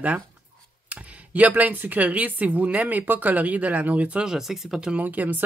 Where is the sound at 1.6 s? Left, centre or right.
Right.